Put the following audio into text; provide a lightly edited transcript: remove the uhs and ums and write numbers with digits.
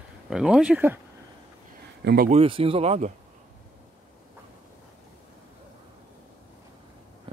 Vai longe, cara. É um bagulho assim isolado, ó.